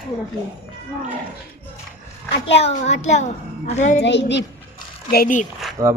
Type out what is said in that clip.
આટલે આવો, આટલે આવો. જયદીપ. જયદીપ. તો.